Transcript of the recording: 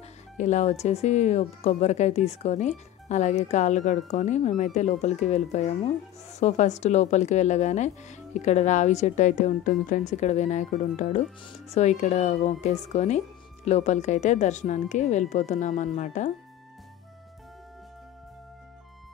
ఇలా వచ్చేసి కొబ్బరికాయ తీసుకొని అలాగే కాళ్ళు కడుక్కొని మేమైతే లోపలికి వెళ్ళిపోయాము. సో ఫస్ట్ లోపలికి వెళ్ళగానే ఇక్కడ రావి చెట్టు అయితే ఉంటుంది ఫ్రెండ్స్, ఇక్కడ వినాయకుడు ఉంటాడు. సో ఇక్కడ మొక్కేసుకొని లోపలికి అయితే దర్శనానికి వెళ్ళిపోతున్నాం అన్నమాట.